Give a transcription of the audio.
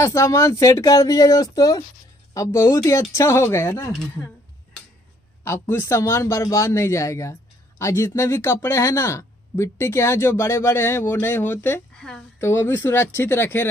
सामान सेट कर दिया दोस्तों, अब बहुत ही अच्छा हो गया ना। अब कुछ सामान बर्बाद नहीं जाएगा। और जितने भी कपड़े हैं ना बिट्टी के यहाँ जो बड़े बड़े हैं वो नहीं होते, तो वो भी सुरक्षित रखे।